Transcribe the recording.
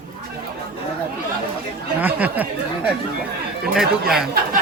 เป็นได้ทุกอย่าง